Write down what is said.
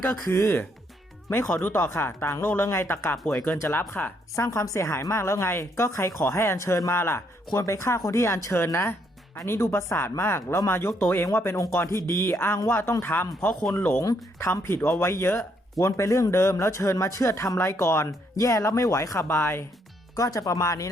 ก็คือ ไม่ขอดูต่อค่ะ ต่างโลกแล้วไงตะกะป่วยเกินจะรับค่ะ สร้างความเสียหายมากแล้วไง ก็ใครขอให้อัญเชิญมาล่ะ ควรไปฆ่าคนที่อัญเชิญนะ อันนี้ดูประสาทมาก แล้วมายกตัวเองว่าเป็นองค์กรที่ดี อ้างว่าต้องทำเพราะคนหลงทำผิดเอาไว้เยอะ วนไปเรื่องเดิมแล้วเชิญมาเชือดทำไรก่อน แย่แล้วไม่ไหวค่ะบาย ก็จะประมาณนี้